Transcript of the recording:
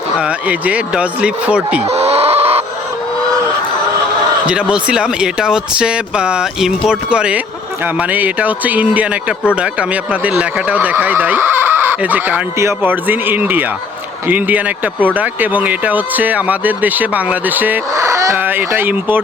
এই যে ডজলিপ 40 যেটা বলছিলাম, এটা হচ্ছে ইম্পোর্ট করে, মানে এটা হচ্ছে ইন্ডিয়ান একটা প্রোডাক্ট। আমি আপনাদের লেখাটাও দেখাই দেয়, এই যে country of origin India, Indian একটা প্রোডাক্ট। এবং এটা হচ্ছে আমাদের দেশে বাংলাদেশে এটা ইম্পোর্ট।